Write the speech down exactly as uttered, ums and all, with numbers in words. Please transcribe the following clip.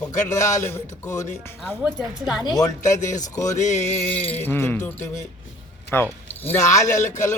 ఒకట్రాలు పెట్టుకొని అవ్వో తెలుసు కానీ వంట చేసుకొని తింటుంటిమి. అవు. నాలెలకలు.